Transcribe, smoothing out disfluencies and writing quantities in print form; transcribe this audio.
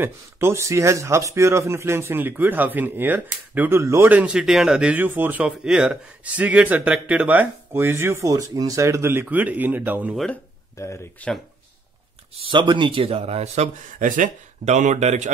तो C has half sphere of influence in liquid, half in air. Due to low density and adhesive force of air, C gets attracted by cohesive force inside the liquid in downward direction. सब नीचे जा रहा है, सब ऐसे downward direction.